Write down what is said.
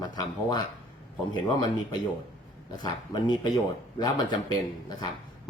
มาทำเพราะว่าผมเห็นว่ามันมีประโยชน์นะครับ มันมีประโยชน์แล้วมันจำเป็นนะครับ